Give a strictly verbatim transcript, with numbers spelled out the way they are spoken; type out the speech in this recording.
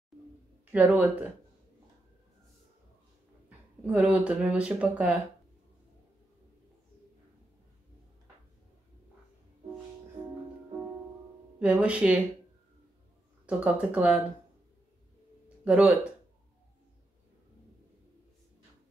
Garota. Garota, vem você pra cá. Vem você. Tocar o teclado. Garota.